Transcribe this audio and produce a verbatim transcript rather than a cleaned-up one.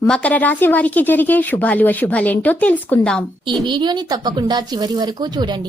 మకర రాశి వారికి జరిగే శుభాలు అశుభాలేంటో తెలుసుకుందాం. ఈ వీడియోని తప్పకుండా చివరి వరకు చూడండి.